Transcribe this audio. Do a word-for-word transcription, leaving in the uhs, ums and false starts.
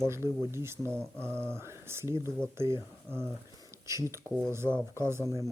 Важливо дійсно е, слідувати е, чітко за вказаним.